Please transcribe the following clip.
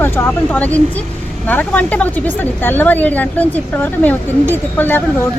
షాపులను తొలగించి నరకం అంటే మాకు చూపిస్తుంది. తెల్లవారు 7 గంటల నుంచి ఇప్పటి వరకు మేము తిండి తిప్పలు లేకుండా రోడ్లు.